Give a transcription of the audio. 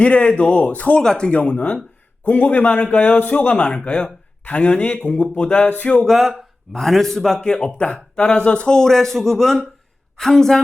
미래에도 서울 같은 경우는 공급이 많을까요? 수요가 많을까요? 당연히 공급보다 수요가 많을 수밖에 없다. 따라서 서울의 수급은 항상